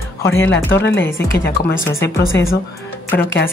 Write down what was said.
Jorge Latorre le dice que ya comenzó ese proceso, pero que hace